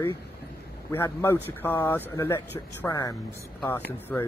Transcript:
We had motor cars and electric trams passing through.